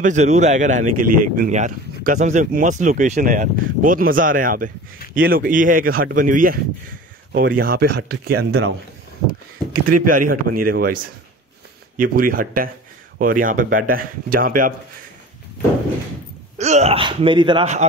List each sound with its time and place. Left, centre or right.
0.0 s a man's voice: right
9.7 s speech: right
10.0 s a man's voice: right
12.0 s a man's voice: right
16.5 s speech: right